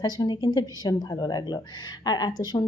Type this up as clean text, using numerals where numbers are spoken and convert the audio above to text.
শুনে কিন্তু ভীষণ ভালো লাগলো। আর এত সুন্দর।